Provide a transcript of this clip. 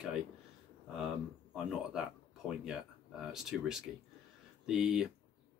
UK. I'm not at that point yet. It's too risky. The